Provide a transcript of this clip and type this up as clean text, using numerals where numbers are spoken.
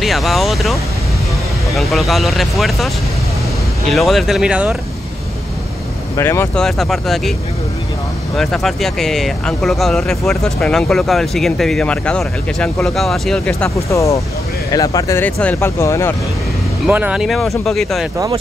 Va otro, porque han colocado los refuerzos. Y luego desde el mirador veremos toda esta parte de aquí, toda esta fascia que han colocado los refuerzos, pero no han colocado el siguiente videomarcador. El que se han colocado ha sido el que está justo en la parte derecha del palco de honor. Bueno, animemos un poquito esto. Vamos.